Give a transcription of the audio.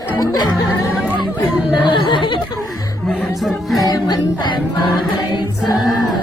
เมื่อทุกเพลงมันแต่งมาให้เธอ